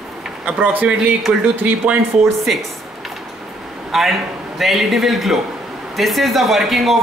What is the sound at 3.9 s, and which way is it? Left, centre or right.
A man's voice, centre.